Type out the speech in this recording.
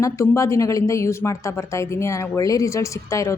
ತುಂಬ ದಿನಗಳಿಂದ ಯೂಸ್ ಮಾಡ್ತಾ ಬರ್ತಾ ಇದ್ದೀನಿ. ನನಗೆ ಒಳ್ಳೆ ರಿಸಲ್ಟ್ ಸಿಗ್ತಾ ಇರೋದು.